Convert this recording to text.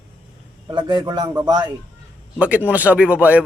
Palagay ko lang babae. Bakit mo nasabi babae?